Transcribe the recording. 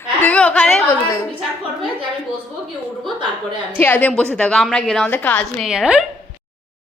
তুমি ওখানেই বসে থাকো। বিচার করবে যে আমি বসবো কি উঠবো, তারপরে আমি। ঠিক আছে, তুমি বসে থাকো, আমরা গেলাম, আমাদের কাজ নেই আর।